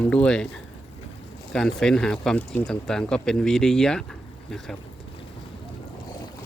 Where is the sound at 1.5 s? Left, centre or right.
Centre.